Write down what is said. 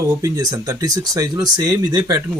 Open చేశాను. 36 సైజులో same ఇదే ప్యాటర్న్.